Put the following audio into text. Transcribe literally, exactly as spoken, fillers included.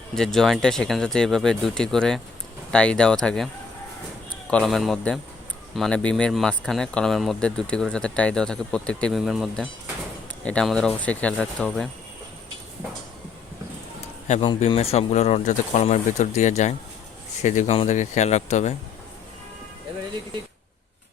যে জয়েন্টটা সেখানে যাতে এভাবে দুটি করে টাই দেওয়া থাকে কলমের মধ্যে, মানে বিমের মাঝখানে কলমের মধ্যে দুটি করে যাতে টাই দেওয়া থাকে প্রত্যেকটি বিমের মধ্যে, এটা আমাদের অবশ্যই খেয়াল রাখতে হবে। এবং বিমের সবগুলো রড যাতে কলমের ভিতর দিয়ে যায় সেদিকেও আমাদেরকে খেয়াল রাখতে হবে।